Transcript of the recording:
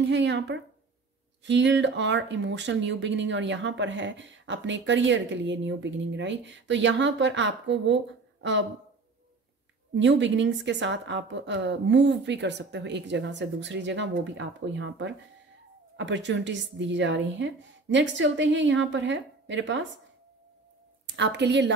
है यहाँ पर हील्ड और emotional new beginning, और यहाँ पर है अपने करियर के लिए new beginning, right. तो यहाँ पर आपको वो न्यू बिगिनिंग्स के साथ आप मूव भी कर सकते हो एक जगह से दूसरी जगह, वो भी आपको यहाँ पर अपॉर्चुनिटीज दी जा रही हैं। नेक्स्ट चलते हैं, यहाँ पर है मेरे पास आपके लिए।